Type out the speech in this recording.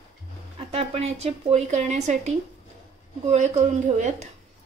आता आपण याचे पोळी करण्यासाठी गोळे करून घेऊयात.